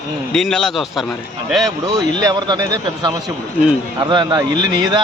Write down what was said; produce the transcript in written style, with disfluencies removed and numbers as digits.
దీన్ని ఎలా చూస్తారు మరి? అంటే ఇప్పుడు ఇల్లు ఎవరిది అనేది పెద్ద సమస్య ఇప్పుడు. అర్థమైందా? ఇల్లు నీదా?